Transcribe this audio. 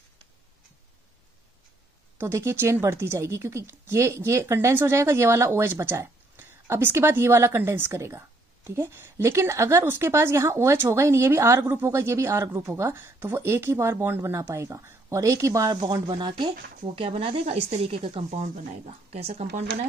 तो देखिए चेन बढ़ती जाएगी, क्योंकि ये कंडेंस हो जाएगा, ये वाला OH बचा है, अब इसके बाद ये वाला कंडेंस करेगा, ठीक है। लेकिन अगर उसके पास यहाँ OH होगा ही नहीं, ये भी R group होगा, ये भी R group होगा, तो वो एक ही बार बॉन्ड बना पाएगा, और एक ही बार बॉन्ड बना के वो क्या बना देगा, इस तरीके का कंपाउंड बनाएगा। कैसा कंपाउंड बनाएगा?